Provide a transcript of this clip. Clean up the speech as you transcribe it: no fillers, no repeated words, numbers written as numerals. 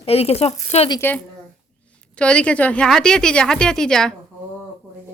এদিকে চ, চ এদিকে, চ এদিকে চ, হাতি হাতি যা, হাতি হাতি যা।